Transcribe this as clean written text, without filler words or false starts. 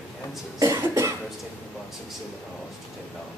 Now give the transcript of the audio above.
Cancers. It's taking about 6-7 hours to take out.